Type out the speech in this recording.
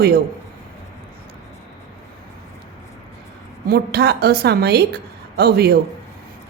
अवयव, मोठा असामायिक अवयव.